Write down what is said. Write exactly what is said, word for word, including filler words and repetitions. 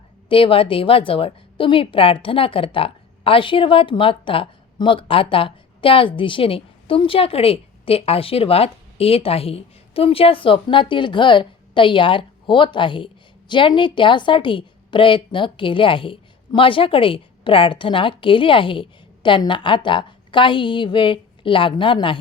तेव्हा देवाजवळ तुम्ही प्रार्थना करता, आशीर्वाद मागता. मग आता त्याच दिशेने तुमच्याकडे ते आशीर्वाद येत आहे. तुमच्या स्वप्नातील घर तयार होत आहे. ज्यांनी त्यासाठी प्रयत्न केले आहे, माझ्याकडे प्रार्थना केली आहे, त्यांना आता काहीही वेळ लागणार नाही.